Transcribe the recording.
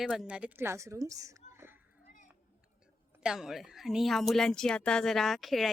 बनणार आहेत क्लासरूम्स, त्यामुळे. आणि ह्या मुलांची आता जरा खेळायची.